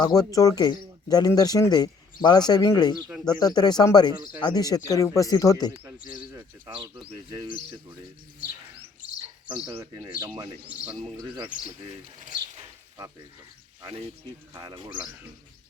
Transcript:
भागवत चोळके, जालिंदर शिंदे, बाळासाहेब इंगळे, दत्तात्रय सांबारे आदी शेतकरी उपस्थित होते. केमिकलचे रिझल्ट ताबडतोब आहे, जैविकचे थोडे संतगतीने दमाने, पण मग रिझल्ट म्हणजे साफ आहे एकदम आणि पीक खायला गोड लागतं.